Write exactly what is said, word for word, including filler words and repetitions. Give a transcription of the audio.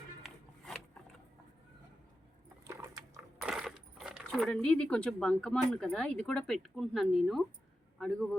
చూడండి, ఇది కొంచెం బంకమన్ను కదా, ఇది కూడా పెట్టుకుంటున్నాను నేను అడుగు.